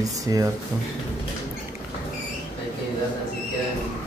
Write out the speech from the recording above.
Es cierto. Hay que ayudar tan siquiera en